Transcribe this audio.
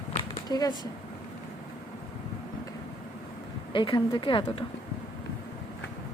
ঠিক আছে? এইখান থেকে এতটা।